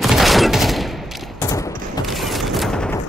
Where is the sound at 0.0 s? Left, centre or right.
Centre.